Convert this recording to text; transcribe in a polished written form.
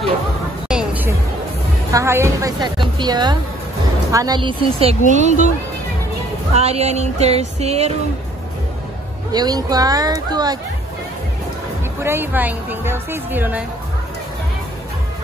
Gente, a Rayane vai ser a campeã, a Analice em segundo, a Ariane em terceiro, eu em quarto, e por aí vai, entendeu? Vocês viram, né?